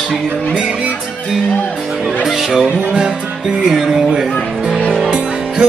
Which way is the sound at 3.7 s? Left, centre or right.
Centre.